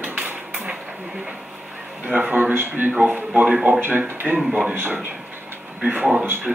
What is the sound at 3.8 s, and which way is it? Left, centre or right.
Speech, right.